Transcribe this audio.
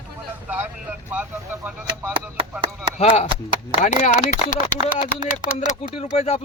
10 मिळणार, 5 आता पाठवल्या, 5 अजून पाठवणार. हा, आणि अनेक सुद्धा पुढं अजून एक 15 कोटी रुपयाचा.